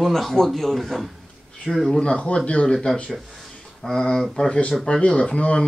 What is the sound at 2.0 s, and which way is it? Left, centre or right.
Speech, left.